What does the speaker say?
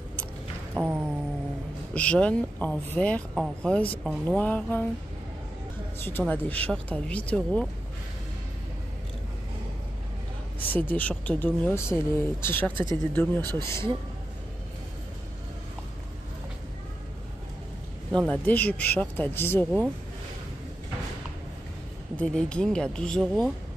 En jaune, en vert, en rose, en noir. Ensuite, on a des shorts à 8 €. C'est des shorts Domyos et les t-shirts, c'était des Domyos aussi. Là, on a des jupes shorts à 10 €. Des leggings à 12 €.